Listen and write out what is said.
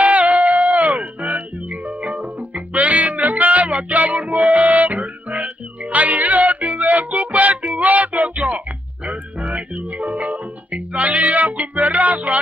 Gberi ne mẹ vwọ jọ vwo nu o. Aye re duvwe kugbe duvwe odotọ. Zali yọ kumera sua.